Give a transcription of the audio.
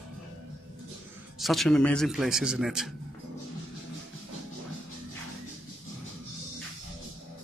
Such an amazing place, isn't it?